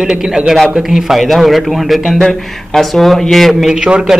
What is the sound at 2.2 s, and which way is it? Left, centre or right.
Speech, centre.